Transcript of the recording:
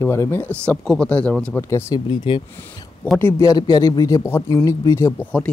के बारे में सबको पता है जर्मन शेफर्ड कैसी ब्रीड है। बहुत ही प्यारी प्यारी ब्रीड है, बहुत यूनिक ब्रीड है, बहुत ही।